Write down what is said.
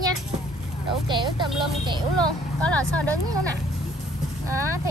Nha. Đủ kiểu tùm lum kiểu luôn, có lò xo đứng nữa nè. Đó, thì.